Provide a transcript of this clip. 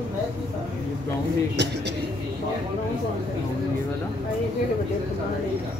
ये ब्राउन देख लें, ब्राउन ये वाला।